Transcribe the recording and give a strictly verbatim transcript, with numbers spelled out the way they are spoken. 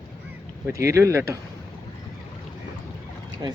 ഒരു കിലോ ഇല്ല കേട്ടോ.